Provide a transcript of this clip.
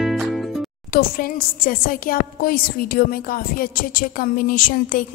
तो फ्रेंड्स, जैसा कि आपको इस वीडियो में काफ़ी अच्छे अच्छे कॉम्बिनेशन देखने।